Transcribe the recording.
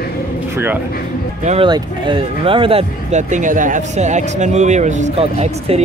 Forgot. Remember, like, remember that thing, that X-Men movie? It was just called X-Titty.